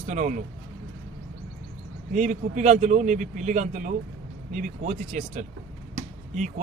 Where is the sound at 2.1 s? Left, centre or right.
Centre.